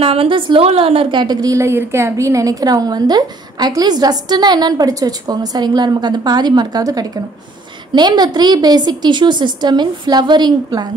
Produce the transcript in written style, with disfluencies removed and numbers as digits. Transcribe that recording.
நான் வந்து slow learner கேட்டகரியில் இருக்கேன் அப்படின்னு நினைக்கிறவங்க வந்து அட்லீஸ்ட் ரஸ்ட்டுன்னா என்னன்னு படித்து வச்சுக்கோங்க, சரிங்களா? நமக்கு அந்த பாதி மார்க்காவது கிடைக்கணும். Name the three basic tissue system in flowering plants.